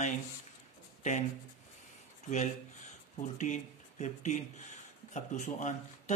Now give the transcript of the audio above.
9, 10, 12, 14, 15 up to so on.